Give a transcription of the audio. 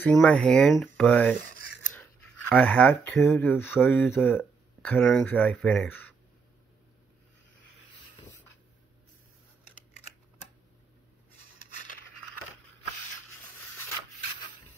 See my hand, but I had to show you the colorings that I finished.